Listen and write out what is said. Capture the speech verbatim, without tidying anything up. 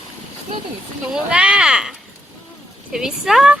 신호등 있으니까. 동욱아, 재밌어?